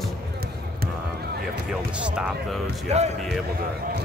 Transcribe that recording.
You have to be able to stop those. You have to be able to